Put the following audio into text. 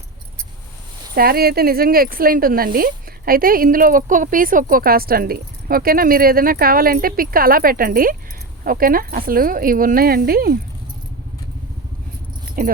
శారీ అయితే నిజంగా ఎక్సలెంట్ ఉందండి. అయితే ఇందులో ఒక్కొక్క పీస్ ఒక్కో కాస్ట్ అండి, ఓకేనా? మీరు ఏదైనా కావాలంటే పిక్ అలా పెట్టండి, ఓకేనా? అసలు ఇవి ఉన్నాయండి. ఇది.